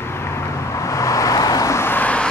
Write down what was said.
(no speech)